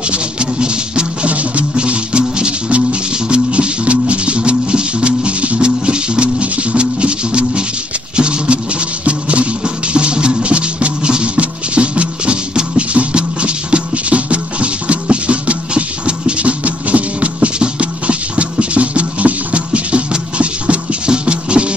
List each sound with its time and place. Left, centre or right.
0.1 s music: right
1.3 s music: right